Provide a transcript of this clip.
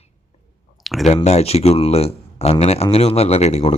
രണ്ടാഴ്ചയ്ക്കുള്ളിൽ അങ്ങനെയൊന്നല്ല reading കൊടുക്കുന്നത്.